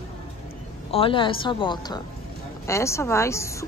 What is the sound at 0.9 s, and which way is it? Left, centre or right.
Speech, centre.